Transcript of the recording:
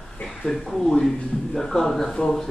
Per cui la cosa forse.